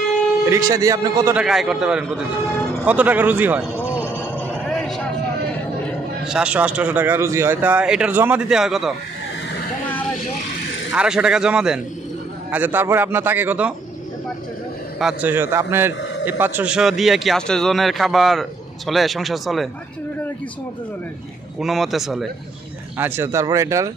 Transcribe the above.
রিক্সা দিয়ে আপনি কত টাকা আয় করতে পারেন প্রতিদিন? কত টাকা রুজি হয়? 700-800 টাকা রুজি হয়। তা এটার জমা দিতে হয় কত? 250 টাকা জমা দেন। আচ্ছা, তারপরে আপনার তাকে কত? 500-600। তা আপনার এই 500-600 দিয়ে কি 800 জনের খাবার চলে, সংসার চলে? কোনো মতে চলে। আচ্ছা, তারপরে এটার?